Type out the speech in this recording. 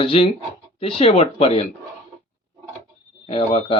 Charging ते शेवटपर्यंत. हे बघा.